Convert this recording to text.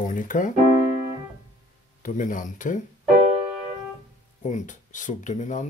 Tonika, Dominante und Subdominante.